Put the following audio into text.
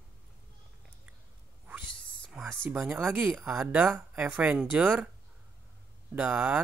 Wih, masih banyak lagi. Ada Avenger dan